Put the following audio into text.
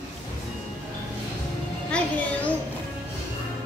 Tha gaol.